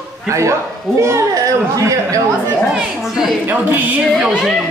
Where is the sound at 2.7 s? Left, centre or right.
Centre.